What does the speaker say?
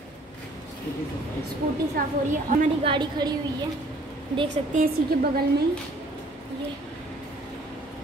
Scooty साफ हो रही है। हमारी गाड़ी खड़ी हुई है, देख सकते हैं इसी के बगल में ही ये।